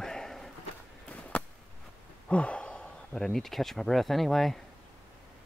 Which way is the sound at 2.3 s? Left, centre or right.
Centre.